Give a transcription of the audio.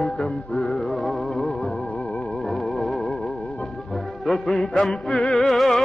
Campeón, sos un campeón.